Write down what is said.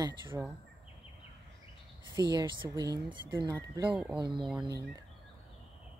Natural. Fierce winds do not blow all morning.